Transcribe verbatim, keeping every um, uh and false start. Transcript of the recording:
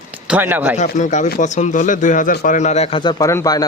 হয় না ভাই। আপনার গাভী পছন্দ হলে দুই হাজার পারেন আর এক হাজার পারেন বায়না।